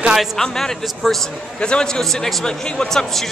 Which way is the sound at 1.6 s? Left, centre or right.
Centre.